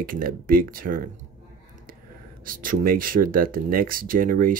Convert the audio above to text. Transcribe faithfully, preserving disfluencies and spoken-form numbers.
Making that big turn to make sure that the next generation.